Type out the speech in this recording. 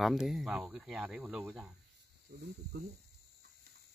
Lắm thế. Vào cái khe đấy còn lâu mới ra. Chỗ đúng chỗ cứng.